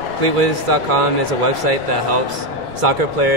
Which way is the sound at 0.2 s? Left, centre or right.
Right.